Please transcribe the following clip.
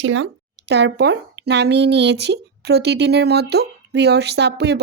তারপর নামিয়ে নিয়েছি। প্রতিদিনের মতো ভিউয়ার্স আপু।